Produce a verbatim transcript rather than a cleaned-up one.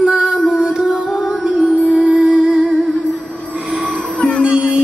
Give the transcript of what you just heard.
那么多年，你。